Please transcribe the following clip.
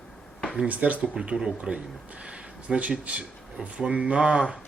Міністерство культури України. Значить, вона.